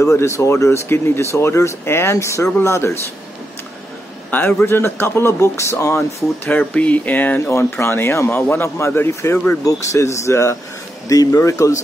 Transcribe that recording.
Liver disorders, kidney disorders, and several others. I have written a couple of books on food therapy and on pranayama. One of my very favorite books is The Miracles